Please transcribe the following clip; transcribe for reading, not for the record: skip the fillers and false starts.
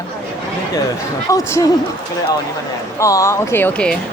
ไม่เจอ เอาจริง ก็เลยเอาอันนี้มาแทน อ๋อ โอเค โอเค